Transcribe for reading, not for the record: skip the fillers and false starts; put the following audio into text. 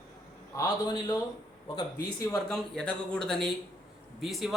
ఆదోనిలో ఒక బీసీ వర్గం ఎదగకూడదని, బీసీ.